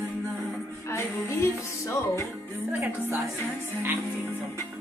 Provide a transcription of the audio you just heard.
I believe so. I feel like I just saw him acting somewhere.